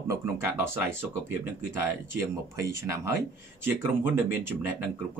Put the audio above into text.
នៅក្នុងការដោះស្រាយសុខភាពនឹងគឺថាជាង20ឆ្នាំហើយ ជាក្រុមហ៊ុនដែលមានចំណេះដឹងគ្រប់។